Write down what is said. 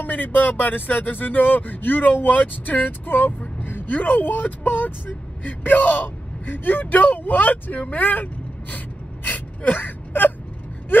Many bum body sat there and said, no, you don't watch Terence Crawford. You don't watch boxing. Y'all, you don't watch him, man. You